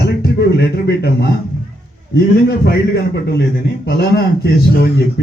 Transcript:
కలెక్టర్కి ఒక లెటర్ పెట్టమ్మా, ఈ విధంగా ఫైల్ కనపడటం లేదని పలానా కేసులో అని చెప్పి.